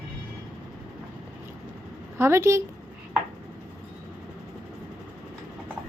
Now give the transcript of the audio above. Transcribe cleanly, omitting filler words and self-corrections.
হবে ঠিক।